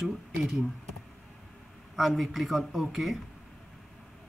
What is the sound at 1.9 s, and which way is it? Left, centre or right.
Speech, centre.